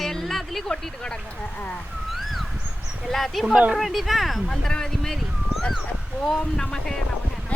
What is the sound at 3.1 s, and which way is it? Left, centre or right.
Speech, centre.